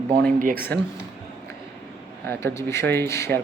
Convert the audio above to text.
Morning DXN. একটা বিষয় share.